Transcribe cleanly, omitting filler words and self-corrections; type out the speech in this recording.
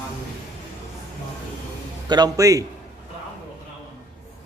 ក្ដុំ2។